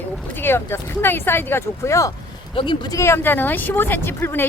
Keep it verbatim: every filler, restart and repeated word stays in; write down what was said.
무지개 염자 상당히 사이즈가 좋고요. 여기 무지개 염자는 십오 센티미터 풀분에.